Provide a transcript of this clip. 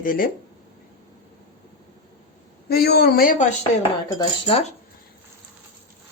Edelim. Ve yoğurmaya başlayalım arkadaşlar.